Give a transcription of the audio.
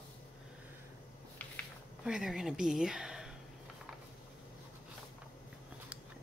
where they're going to be.